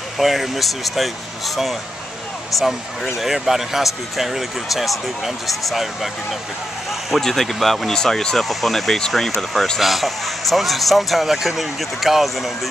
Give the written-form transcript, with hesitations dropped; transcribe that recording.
Playing here at Mississippi State was fun. Something really everybody in high school can't really get a chance to do, but I'm just excited about getting up here. What did you think about when you saw yourself up on that big screen for the first time? Sometimes I couldn't even get the calls in on.